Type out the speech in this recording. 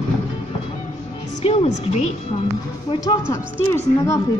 School was great fun. We're taught upstairs in the lovely